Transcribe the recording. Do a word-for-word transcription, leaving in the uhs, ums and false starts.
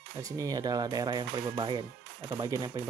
Di sini adalah daerah yang paling berbahaya nih, atau bagian yang paling.